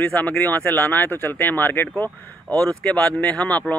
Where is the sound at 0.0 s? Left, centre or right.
Centre.